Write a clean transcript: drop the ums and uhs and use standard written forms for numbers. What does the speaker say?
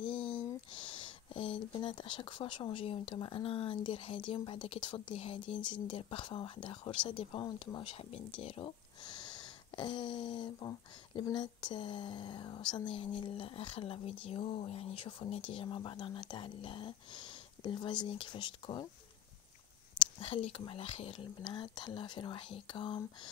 البنات à chaque fois changez نتوما، أنا ندير هادي ومن بعد كي تفضلي هادي نزيد ندير بارفان واحد آخر، ça dépend نتوما واش حابين ديروا. Bon البنات، وصلنا يعني لآخر la vidéo، يعني شوفوا النتيجة مع بعضنا تاع الفازلين كيفاش تكون. نخليكم على خير البنات، تهلاو في رواحكم.